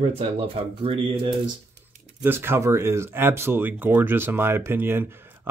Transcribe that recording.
I love how gritty it is. This cover is absolutely gorgeous in my opinion.